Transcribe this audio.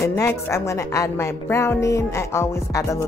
And next, I'm going to add my browning. I always add a little